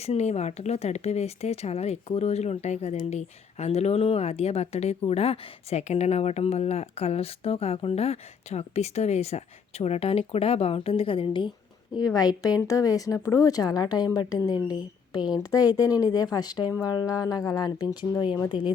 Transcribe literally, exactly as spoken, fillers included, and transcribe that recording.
ని వాటర్లో తడిపి వేస్తే చాలా ఎక్కువ రోజులు ఉంటాయి కదండి. అందులోనూ ఆద్య బర్త్డే కూడా సెకండ్ అని అవ్వటం వల్ల కలర్స్తో కాకుండా చాక్ పీస్తో వేసా. చూడటానికి కూడా బాగుంటుంది కదండి. ఇవి వైట్ పెయింట్తో వేసినప్పుడు చాలా టైం పట్టిందండి. పెయింట్తో అయితే నేను ఇదే ఫస్ట్ టైం వల్ల నాకు అలా అనిపించిందో ఏమో తెలియదు.